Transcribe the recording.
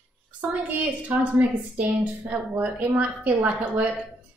For some of you, it's time to make a stand at work. It might feel like at work.